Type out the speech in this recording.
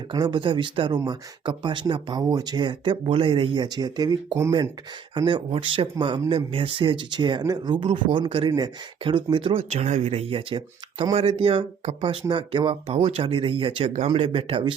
ઘણા બધા વિસ્તારોમાં કપાસના ભાવો છે તે બોલાઈ રહ્યા છે તેવી કોમેન્ટ અને વોટ્સએપમાં અમને મેસેજ છે અને રૂબરૂ ફોન કરીને ખેડૂત મિત્રો જણાવી રહ્યા છે. તમારે ત્યાં કપાસના કેવા ભાવો ચાલી રહ્યા છે ગામડે બેઠા?